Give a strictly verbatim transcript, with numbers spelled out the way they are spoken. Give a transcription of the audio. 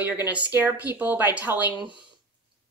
You're gonna scare people by telling